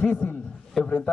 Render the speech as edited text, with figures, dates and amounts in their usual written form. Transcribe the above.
Difícil enfrentar.